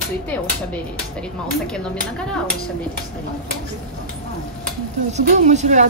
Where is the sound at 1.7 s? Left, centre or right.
Centre.